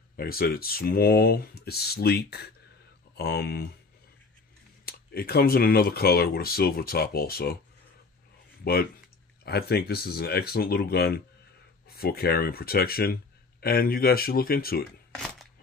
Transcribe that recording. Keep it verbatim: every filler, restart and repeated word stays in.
Like I said, it's small, it's sleek. Um, it comes in another color with a silver top also. But I think this is an excellent little gun for carrying protection, and you guys should look into it.